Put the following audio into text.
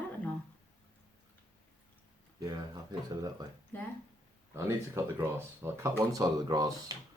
Or no? Yeah, I think so that way. Yeah. I need to cut the grass. I cut one side of the grass.